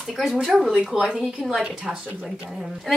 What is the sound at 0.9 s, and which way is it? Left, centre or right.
Speech, centre.